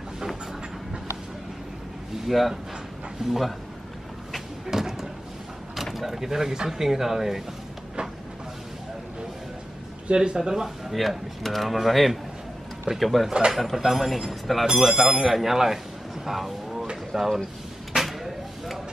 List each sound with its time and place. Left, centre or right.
2.2 s speech: centre
3.2 s speech: centre
4.6 s a sound: centre
5.9 s speech: centre
10.1 s speech: centre
10.9 s speech: centre
14.7 s speech: centre
16.9 s a sound: centre